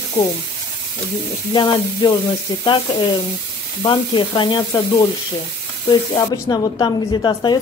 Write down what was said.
Для надежности. Так банки хранятся дольше. То есть обычно вот там где-то остается.